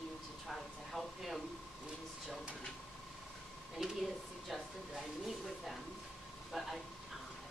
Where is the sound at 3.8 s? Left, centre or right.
Centre.